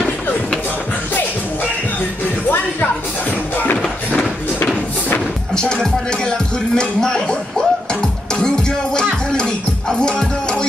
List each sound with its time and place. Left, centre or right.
5.5 s music: centre